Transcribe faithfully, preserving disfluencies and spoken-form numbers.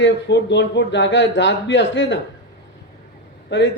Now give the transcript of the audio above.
फूट दोन फूट जागा जात बी असले ना तरी.